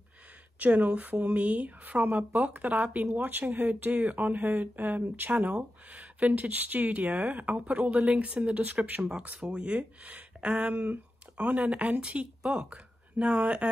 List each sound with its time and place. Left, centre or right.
0.6 s speech: right